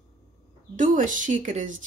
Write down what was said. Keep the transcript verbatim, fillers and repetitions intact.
Duas xícaras